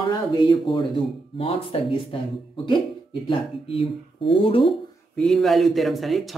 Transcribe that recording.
వేయకూడదు, మార్క్స్ తగ్గిస్తారు. ఓకే, ఇట్లా ఈ మూడు mean value theorems అనేవి.